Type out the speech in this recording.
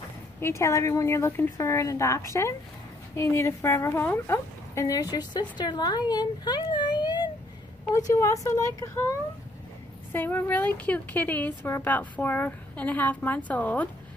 You tell everyone you're looking for an adoption? You need a forever home? Oh, and there's your sister, Lion. Hi, Lion. Would you also like a home? Say we're really cute kitties. We're about 4.5 months old.